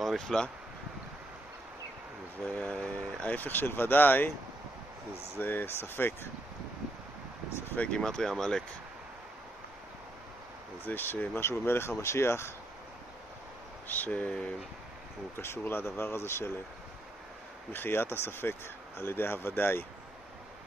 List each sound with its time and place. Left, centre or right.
0.0 s speech: centre
2.4 s speech: left
3.3 s speech: left
5.4 s speech: left
7.7 s speech: left
8.0 s speech: centre
10.9 s speech: left
13.8 s speech: left
15.3 s speech: left
17.7 s speech: left